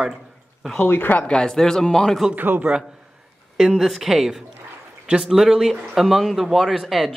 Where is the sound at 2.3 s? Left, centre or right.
Right.